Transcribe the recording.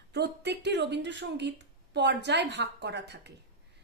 প্রত্যেকটি রবীন্দ্রসঙ্গীত পর্যায়ে ভাগ করা থাকে।